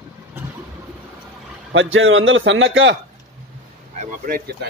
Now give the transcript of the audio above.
1800 సన్నక్క. అప్పుడే.